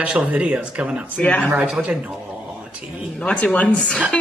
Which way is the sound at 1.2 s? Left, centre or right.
Centre.